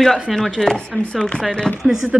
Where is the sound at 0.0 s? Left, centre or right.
Centre.